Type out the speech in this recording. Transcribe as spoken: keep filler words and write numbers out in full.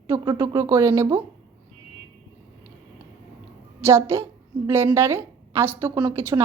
টুকরো টুকরো করে নেব, যাতে ব্লেন্ডারে আস্ত কোনো কিছু না।